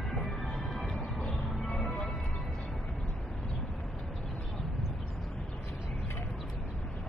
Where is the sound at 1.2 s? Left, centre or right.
Left.